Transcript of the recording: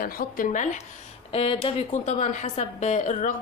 هنحط الملح، ده بيكون طبعا حسب الرغبة.